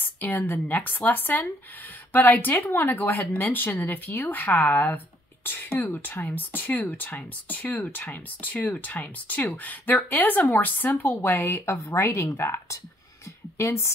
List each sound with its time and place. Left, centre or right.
0.2 s speech: left